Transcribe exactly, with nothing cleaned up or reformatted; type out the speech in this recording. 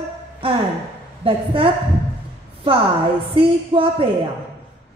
And back step, five, six, guapea.